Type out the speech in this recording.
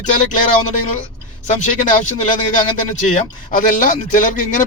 Clear ആവുന്നുണ്ടെങ്കിൽ സംശയിക്കേണ്ട ആവശ്യമൊന്നുമില്ല, നിങ്ങൾക്ക് അങ്ങനെ തന്നെ ചെയ്യാം. അതല്ല ചിലർക്ക് ഇങ്ങനെ.